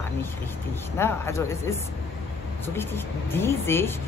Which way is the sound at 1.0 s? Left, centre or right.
Centre.